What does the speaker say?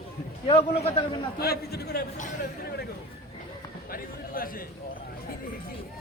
কেউ কোনো কথা বলবেন না।